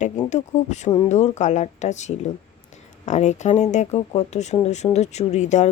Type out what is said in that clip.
কিন্তু খুব সুন্দর কালারটা ছিল। আর এখানে দেখো কত সুন্দর সুন্দর চুড়িদার।